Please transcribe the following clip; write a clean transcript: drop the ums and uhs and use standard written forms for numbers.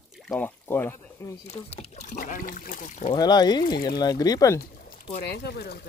Toma, cógela. Necesito pararme un poco. Cógela ahí, en el gripper. Por eso, pero.